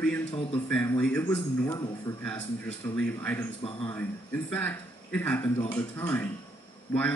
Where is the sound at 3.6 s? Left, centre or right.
Left.